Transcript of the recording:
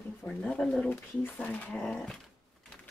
Looking for another little piece I had.